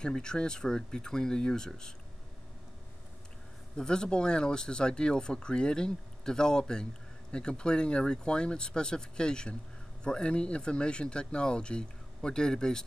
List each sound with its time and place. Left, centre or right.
0.0 s speech: centre
3.7 s speech: centre